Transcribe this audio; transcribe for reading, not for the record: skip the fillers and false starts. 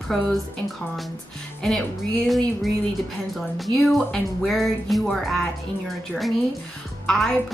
Pros and cons, and it really, really depends on you and where you are at in your journey. I